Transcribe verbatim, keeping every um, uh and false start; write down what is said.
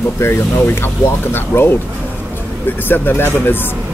Up there, you'll know you can't walk on that road. seven eleven is.